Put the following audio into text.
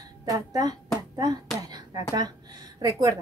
Ta, ta, ta, ta, ta, ta, ta. Recuerda.